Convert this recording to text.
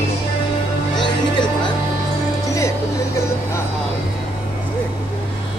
వెనకెళ్ళమా? చిన్ని కొంచెం వెనకెళ్ళు.